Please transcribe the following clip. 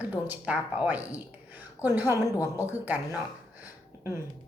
คือดวงชะตาป้าอ้อยอีก คนเฮามันดวงบ่คือกันเนาะ